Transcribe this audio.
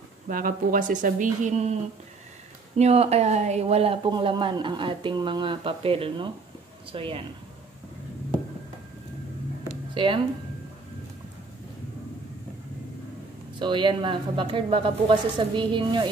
Baka po kasi sabihin nyo ay wala pong laman ang ating mga papel, no? So, yan. So, yan. So, yan mga kabakyard. Baka po kasi sabihin nyo,